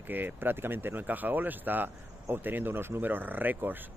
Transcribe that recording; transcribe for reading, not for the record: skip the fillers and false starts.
Que prácticamente no encaja goles, está obteniendo unos números récords.